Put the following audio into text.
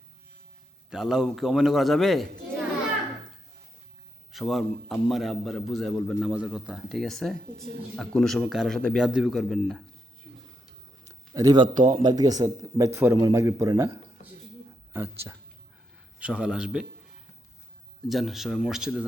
তা আল্লাহকে অমান্য করা যাবে? সবার আম্মারে আব্বারে বুঝায় বলবেন নামাজের কথা, ঠিক আছে? আর কোনো সময় কারোর সাথে বেয়াদবি করবেন না। রিবাত তো বাড়িতে গেছে, বাড়িতে পরে মনে মাগরিব পরে না? আচ্ছা, সকাল আসবে। যান সবাই মসজিদে।